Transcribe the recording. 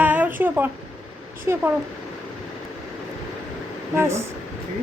হ্যাঁ, শুয়ে পড়, শুয়ে পড়ো, ব্যাস।